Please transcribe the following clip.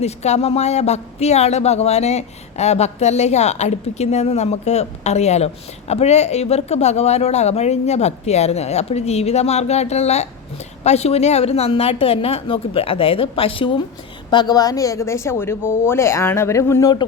നിഷ്കാമമായ ഭക്തിയാണ് ഭഗവാനെ ഭക്തരിലേക്ക് അടുപ്പിക്കുന്നതെന്ന് നമുക്ക് അറിയാലോ. അപ്പോൾ ഇവർക്ക് ഭഗവാനോട് അകമഴിഞ്ഞ ഭക്തിയായിരുന്നു. അപ്പോൾ ജീവിതമാർഗ്ഗമായിട്ടുള്ള പശുവിനെ അവർ നന്നായിട്ട് തന്നെ നോക്കി, അതായത് പശുവും ഭഗവാനും ഏകദേശം ഒരുപോലെ ആണ് അവർ മുന്നോട്ട്.